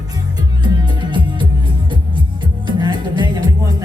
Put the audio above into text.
นะคุณแม่ยังไม่ง่วง